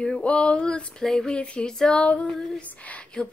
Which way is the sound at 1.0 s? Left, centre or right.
Centre.